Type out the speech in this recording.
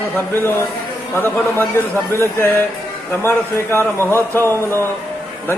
సభ్యులు 11 మంది సభ్యులచే ప్రమాణ స్వీకార మహోత్సవమును.